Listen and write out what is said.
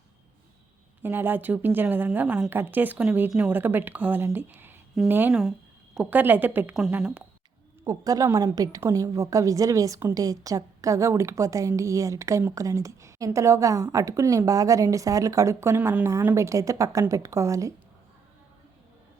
నేను అలా చూపించిన విధంగా మనం కట్ చేసుకుని వీటిని ఉడకబెట్టుకోవాలండి. నేను కుక్కర్లో అయితే పెట్టుకుంటున్నాను. కుక్కర్లో మనం పెట్టుకొని ఒక విజిల్ వేసుకుంటే చక్కగా ఉడికిపోతాయండి ఈ అరటికాయ ముక్కలు అనేది. ఇంతలోగా అటుకుల్ని బాగా 2 సార్లు కడుక్కొని మనం నానబెట్టి అయితే పక్కన పెట్టుకోవాలి.